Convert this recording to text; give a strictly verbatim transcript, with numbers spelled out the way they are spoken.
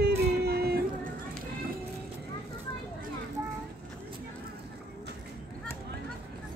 Aferin.